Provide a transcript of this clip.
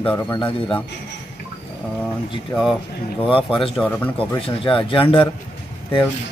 डेव्हलपमेंटाक दिलां. Goa forest development कॉर्पोरेशनाच्या हाजे under ते.